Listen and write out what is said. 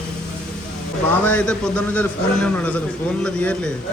బాబాయ్ అయితే పొద్దున్న నుంచి ఫోన్లోనే ఉన్నాడు, అసలు ఫోన్లో తీయట్లేదు.